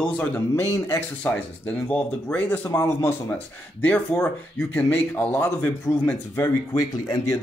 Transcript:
Those are the main exercises that involve the greatest amount of muscle mass. Therefore, you can make a lot of improvements very quickly. And the